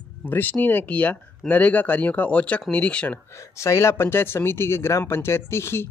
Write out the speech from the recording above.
वृष्णि ने किया नरेगा कार्यों का औचक निरीक्षण। साइला पंचायत समिति के ग्राम पंचायत तीखी।